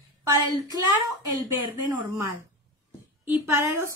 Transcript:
Para el claro, el verde normal. Y para el